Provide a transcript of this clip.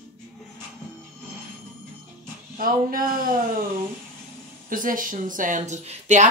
Oh no! Positions ended. The